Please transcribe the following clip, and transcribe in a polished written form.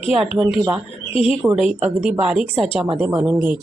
की आठवण ठेवा की ही कुरडई अगदी बारीक साच्यामध्ये बनवून घ्यायची.